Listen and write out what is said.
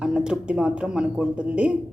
అన్న తృప్తి మాత్రం మనకు ఉంటుంది.